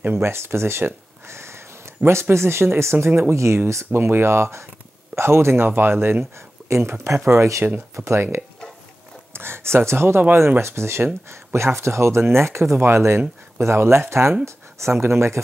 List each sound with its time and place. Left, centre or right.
0.1 s speech: right
2.0 s speech: right
2.3 s speech: right
3.9 s speech: right
7.9 s speech: right
9.3 s speech: right